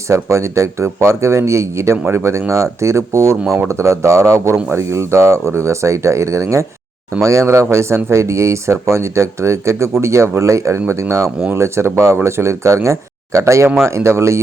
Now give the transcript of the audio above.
Sarpanch tractor பார்க்க வேண்டிய இடம் அப்படின்னு பார்த்தீங்கன்னா திருப்பூர் மாவட்டத்தில் தாராபுரம் அருகில் தான் ஒரு விவசாயிட்டாக இருக்குதுங்க. இந்த மகேந்திரா 575 DI Sarpanch tractor கேட்கக்கூடிய விலை அப்படின்னு பார்த்தீங்கன்னா 3 லட்ச ரூபாய் விலை சொல்லியிருக்காருங்க. கட்டாயமாக இந்த விலையும்.